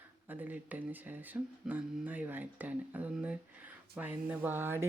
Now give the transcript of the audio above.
അതിലിട്ടതിന് ശേഷം നന്നായി വഴറ്റാൻ, അതൊന്ന് വഴന്ന് വാടി.